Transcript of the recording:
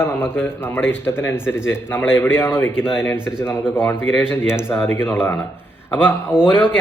നമുക്ക് നമ്മുടെ ഇഷ്ടത്തിനനുസരിച്ച് നമ്മൾ എവിടെയാണോ വെക്കുന്നത് അതിനനുസരിച്ച് നമുക്ക് കോൺഫിഗറേഷൻ ചെയ്യാൻ സാധിക്കും എന്നുള്ളതാണ്. അപ്പോൾ ഓരോ